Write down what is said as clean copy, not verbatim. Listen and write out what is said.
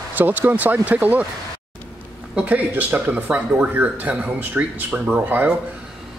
So let's go inside and take a look. Okay, just stepped in the front door here at 10 Home Street in Springboro, Ohio.